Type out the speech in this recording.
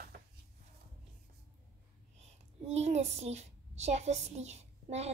Lien is lief, Chef is lief, maar.